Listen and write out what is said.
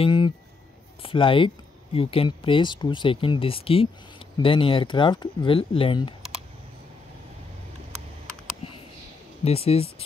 Flight, you can press 2 seconds this key, then aircraft will land. This is.